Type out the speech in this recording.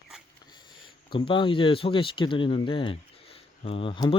금방 이제 소개시켜 드리는데 한.